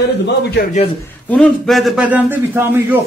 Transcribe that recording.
Bax bu gəzir. Bunun bədəndə vitamin yoxdur.